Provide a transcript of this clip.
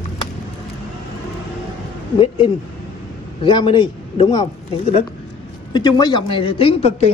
Made in Germany đúng không? Tiếng từ Đức. Nói chung mấy dòng này thì tiếng cực kỳ.